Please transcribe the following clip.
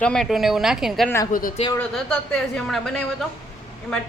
ટમેટું ને એવું નાખીને કરી નાખું. તો ચેવડો તો હતો જ તે, હજી હમણાં બનાવ્યો હતો એમાં.